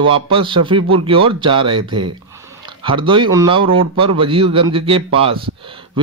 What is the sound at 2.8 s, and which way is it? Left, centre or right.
A man's voice, centre.